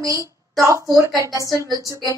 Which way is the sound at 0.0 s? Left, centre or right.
Right.